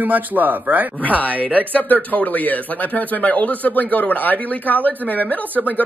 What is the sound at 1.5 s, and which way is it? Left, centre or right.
Speech, left.